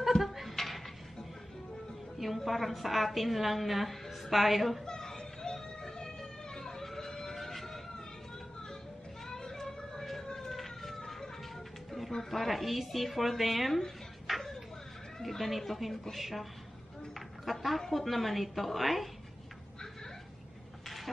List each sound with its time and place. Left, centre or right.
0.1 s a sound: centre
2.1 s a woman's voice: centre
4.8 s music: left
9.3 s music: centre
10.2 s siren: centre
10.5 s emergency vehicle: centre
12.1 s a woman's voice: centre
13.4 s dishes: centre
15.2 s a woman's voice: centre
17.5 s a woman's voice: centre